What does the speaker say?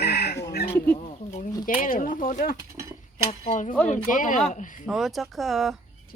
Ua txhob khawb.